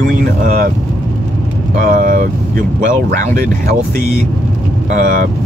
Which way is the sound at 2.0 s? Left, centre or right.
Right.